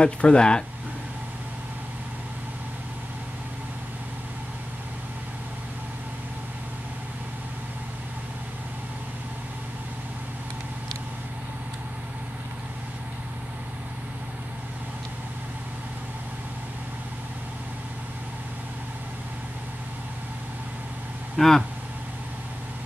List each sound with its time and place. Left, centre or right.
0.0 s speech: left
21.4 s vehicle: centre